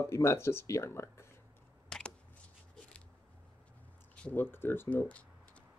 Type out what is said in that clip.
Matthias Janmark. Look, there's no.